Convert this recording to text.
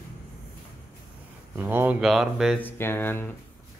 No garbage can.